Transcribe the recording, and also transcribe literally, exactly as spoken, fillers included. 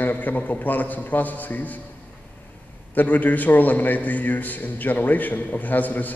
Of chemical products and processes that reduce or eliminate the use and generation of hazardous.